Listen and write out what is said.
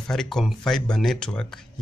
Safaricom Fiber Network.